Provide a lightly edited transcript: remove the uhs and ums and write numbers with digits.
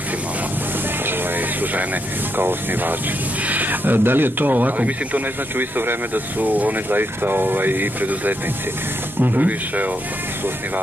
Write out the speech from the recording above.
Maksimalno su žene kao osnivači. Da li je to ovako? Ali mislim, to ne znači u isto vreme da su one zaista i preduzetnici. Više su osnivači.